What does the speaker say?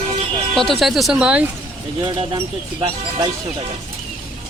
কত চাইতেছেন ভাই? এই জোড়াটার দাম চাচ্ছি 2200 টাকা।